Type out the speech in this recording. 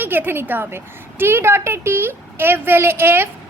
গেঁথে নিতে হবে। টি ডটে টি, এফ ভেলে এফ।